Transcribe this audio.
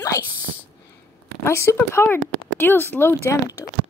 Nice! My superpower deals low damage though.